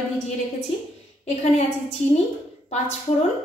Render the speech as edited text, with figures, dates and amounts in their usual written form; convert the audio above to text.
ভিজিয়ে রেখেছি। এখানে আছে চিনি, পাঁচফোড়ন।